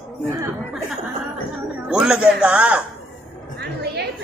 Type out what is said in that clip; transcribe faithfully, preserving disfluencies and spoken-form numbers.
உருளைக்கிழங்கா?